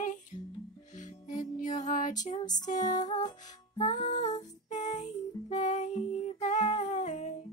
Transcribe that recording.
In your heart you still love me, baby.